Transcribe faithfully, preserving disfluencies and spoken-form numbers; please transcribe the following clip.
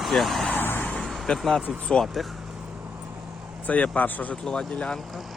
Є п'ятнадцять сотих. Це є перша житлова ділянка.